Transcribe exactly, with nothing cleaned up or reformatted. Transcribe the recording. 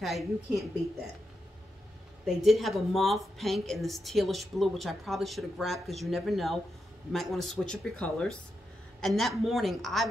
Okay, you can't beat that. They did have a mauve pink and this tealish blue, which I probably should have grabbed because you never know. You might want to switch up your colors. And that morning, I